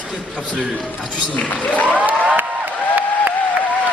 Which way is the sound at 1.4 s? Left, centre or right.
Left.